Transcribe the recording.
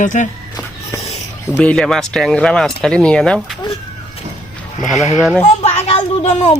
Bailey মাছ, ট্যাংরা মাছ তাহলে নিয়ে নাও, ভালো হবে না? বাগাল দুটো।